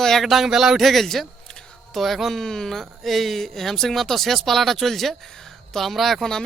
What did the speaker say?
এক ডাং বেলা উঠে গেছে। তো এখন এই হেমসিং মাতো শেষ পালাটা চলছে। তো আমরা এখন আমি।